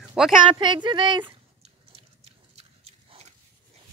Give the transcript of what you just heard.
What kind of pigs are these?